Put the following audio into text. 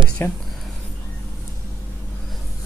Question.